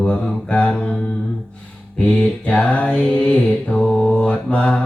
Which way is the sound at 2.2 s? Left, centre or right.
Left.